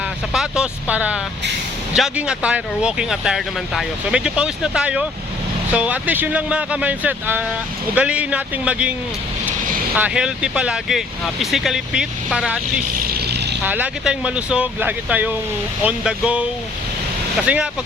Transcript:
Sapatos para jogging attire or walking attire naman tayo. So medyo pawis na tayo. So at least yun lang, mga ka-mindset. Ugaliin nating maging healthy palagi, physically fit para at least lagi tayong malusog, lagi tayong on the go. Kasi nga pag